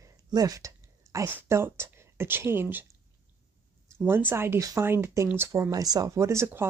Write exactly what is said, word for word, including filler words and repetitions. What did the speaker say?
Lift. I felt a change. Once I defined things for myself, what is a quality?